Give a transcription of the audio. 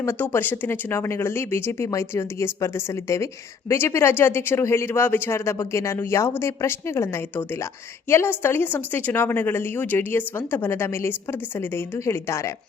ಮತ್ತು ಪರಿಷತ್ತಿನ ಚುನಾವಣೆಗಳಲ್ಲಿ ಬಿಜೆಪಿ ಮೈತ್ರಿಯೊಂದಿಗೆ ಸ್ಪರ್ಧಿಸಲಿದ್ದೇವೆ. ಬಿಜೆಪಿ ರಾಜ್ಯಾಧ್ಯಕ್ಷರು ಹೇಳಿರುವ ವಿಚಾರದ ಬಗ್ಗೆ ನಾನು ಯಾವುದೇ ಪ್ರಶ್ನೆಗಳನ್ನು ಎತ್ತುವುದಿಲ್ಲ. ಎಲ್ಲ ಸ್ಥಳೀಯ ಸಂಸ್ಥೆ ಚುನಾವಣೆಗಳಲ್ಲಿಯೂ ಜೆಡಿಎಸ್ ಸ್ವಂತ ಬಲದ ಮೇಲೆ ಸ್ಪರ್ಧಿಸಲಿದೆ ಎಂದು ಹೇಳಿದ್ದಾರೆ.